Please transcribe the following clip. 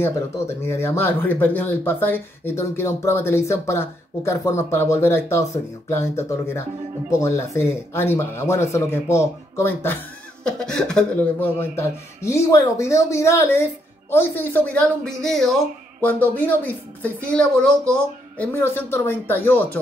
Pero todo terminaría mal porque perdieron el pasaje y tuvieron que ir a un programa de televisión para buscar formas para volver a Estados Unidos. Claramente todo lo que era un poco en la serie animada. Bueno, eso es lo que puedo comentar. Eso es lo que puedo comentar. Y bueno, videos virales. Hoy se hizo viral un video cuando vino Cecilia Bolocco en 1998.